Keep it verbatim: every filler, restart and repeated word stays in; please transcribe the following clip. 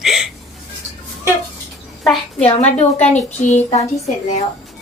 ไปเดี๋ยวมาดูกันอีกทีตอนที่เสร็จแล้ว